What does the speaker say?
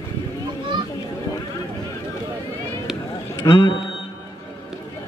ᱟᱨ।